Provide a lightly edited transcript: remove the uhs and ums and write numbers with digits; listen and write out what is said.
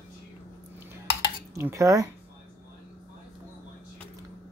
Okay.